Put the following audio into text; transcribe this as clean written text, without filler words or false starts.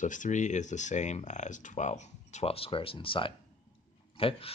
Of 3 is the same as 12. 12 squares inside. Okay.